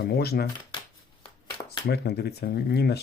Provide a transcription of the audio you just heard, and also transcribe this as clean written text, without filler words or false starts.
Можна. Смерть не дивиться ні на